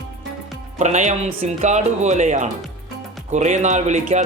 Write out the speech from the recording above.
പ്രണയം SIM card പോലെയാണ്. കുറേ നാൾ വിളിക്കാതെ.